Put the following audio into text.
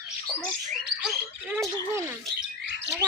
আমার দিবে না।